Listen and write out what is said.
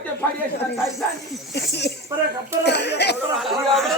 పడేసిన. కప్పరా, కప్పరా, కప్పరా.